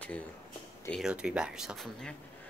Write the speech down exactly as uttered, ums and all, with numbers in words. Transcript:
To the eight oh three by herself from there.